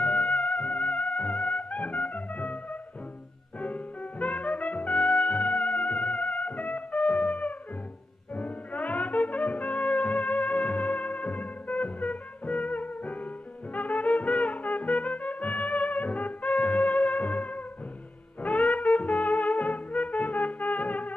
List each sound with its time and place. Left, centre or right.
0.0 s music: left
3.5 s trumpet: left
8.4 s brass instrument: left
13.7 s music: left